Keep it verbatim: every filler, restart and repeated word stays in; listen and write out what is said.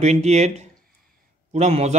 Twenty eight, পূৰা মজা।